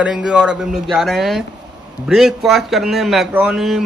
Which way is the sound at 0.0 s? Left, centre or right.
Centre.